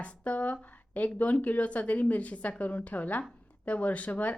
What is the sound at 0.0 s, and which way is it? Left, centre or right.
A woman's voice, left.